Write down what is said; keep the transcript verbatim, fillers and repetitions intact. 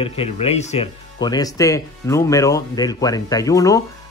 Hellblazer con este número del cuarenta y uno.